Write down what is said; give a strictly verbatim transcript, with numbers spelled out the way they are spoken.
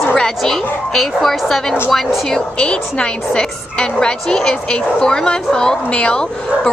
Reggie, A four seven one two eight nine six, and Reggie is a four-month-old male.